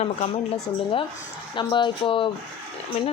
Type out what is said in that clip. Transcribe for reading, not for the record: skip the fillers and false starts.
நம்ம கமெண்ட்டில் சொல்லுங்கள். நம்ம இப்போது என்ன.